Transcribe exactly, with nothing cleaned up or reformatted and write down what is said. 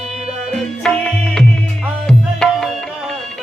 அரைச்சி ஆசையில் நான்.